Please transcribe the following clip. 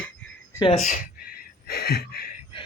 শেষ।